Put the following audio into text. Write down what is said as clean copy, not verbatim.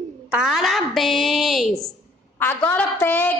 Parabéns! Agora pegue.